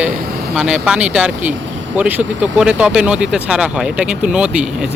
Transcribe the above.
মানে পানিটা আর কি পরিশোধিত করে তবে নদীতে ছাড়া হয়। এটা কিন্তু নদী, এই যে।